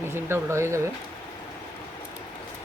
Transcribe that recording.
মেশিনটা উল্টা হয়ে যাবে।